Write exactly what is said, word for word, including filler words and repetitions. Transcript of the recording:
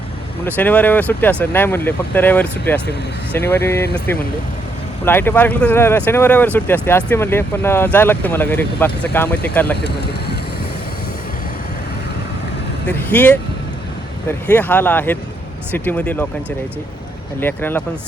म्हणलं शनिवारी रविवारी सुट्टी असेल. नाही म्हणले, फक्त रविवारी सुट्टी असते म्हणले, शनिवारी नसते म्हणले. म्हणलं I T पार्कला तर शनिवारी रविवारी सुट्टी असते असते म्हणले, पण अं, जायला लागतं मला घरी, बाकीचं काम आहे ते करायला लागते म्हणले. तर हे तर हे हाल आहेत सिटीमध्ये लोकांचे राहायचे. लेकरांना पण.